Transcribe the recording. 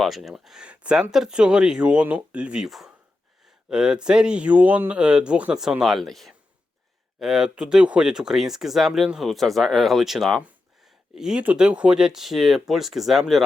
Центр цього регіону — Львів. Це регіон двохнаціональний. Туди входять українські землі, ну, це Галичина, і туди входять польські землі.